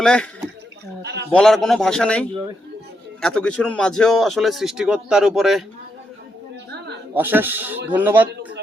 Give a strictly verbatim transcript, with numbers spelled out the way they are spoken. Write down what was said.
আসলে বলার কোনো ভাষা নেই। এত কিছুর মাঝেও আসলে সৃষ্টিকর্তার উপরে অশেষ ধন্যবাদ।